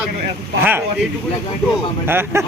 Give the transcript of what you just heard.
হ্যাঁ। হ্যাঁ।